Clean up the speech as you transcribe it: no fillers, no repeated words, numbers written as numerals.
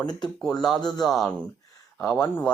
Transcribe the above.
கவனித்துக் கொள்ளாததுதான். அவன்.